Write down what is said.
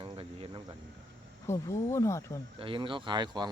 ยังก็สิเฮ็ดนำกัน พู้นพู้นฮอดพู้น จะเห็นเขาขายของ